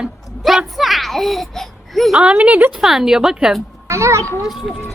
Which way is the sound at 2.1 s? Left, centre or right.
Centre.